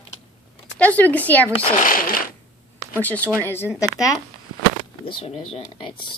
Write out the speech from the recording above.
Just so we can see every single, which this one isn't like that. This one isn't. It's